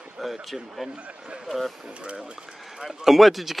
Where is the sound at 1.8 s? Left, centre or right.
Right.